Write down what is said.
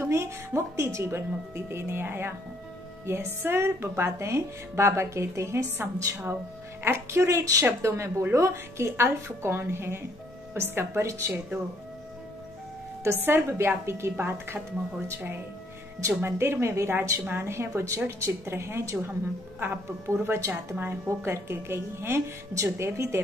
तुम्हें मुक्ति, जीवन मुक्ति देने आया हूँ। यह सब बातें बाबा कहते हैं समझाओ, एक्यूरेट शब्दों में बोलो कि अल्फ कौन है, उसका परिचय दो, तो सर्वव्यापी की बात खत्म हो जाए। जो मंदिर में विराजमान है वो जड़ चित्र हैं, जो हम आप पूर्वज आत्माएं होकर के गई हैं, जो देवी।